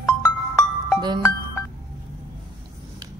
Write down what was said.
Then